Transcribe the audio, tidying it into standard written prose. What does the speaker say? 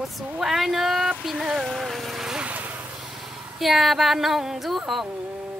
Sú ải ꞌnớ ꞌpi ꞌnớ. ꞌHia ꞌva ꞌnọng dú hỏng